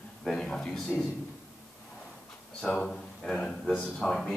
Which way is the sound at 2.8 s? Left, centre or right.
Centre.